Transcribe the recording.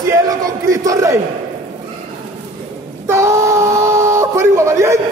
Cielo con Cristo Rey. ¡Dos por igual valiente!